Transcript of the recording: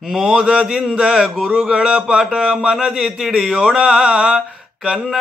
ಮೋದದಿಂದ ಗುರುಗಳ ಪಾಠ ಮನದಿ ತಿಳಿಯೋಣ. ಕನ್ನಡ.